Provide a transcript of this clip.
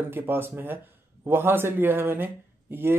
के पास में है, वहाँ से लिया है मैंने। ये।